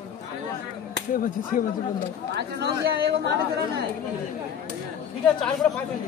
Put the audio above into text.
6 बजे, 6 बजे बोल। 5 हो गया, एगो मारे। ठीक है, 4 बड़ा 5।